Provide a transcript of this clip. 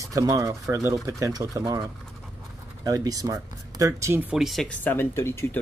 Tomorrow for a little potential tomorrow. That would be smart. 13, 46, 7, 32,